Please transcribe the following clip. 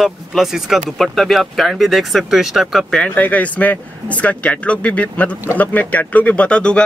Plus इसका दुपट्टा भी आप पैंट भी देख सकते हो, इस टाइप का पैंट आएगा इसमें। इसका कैटलॉग भी मतलब मैं कैटलॉग भी बता दूंगा।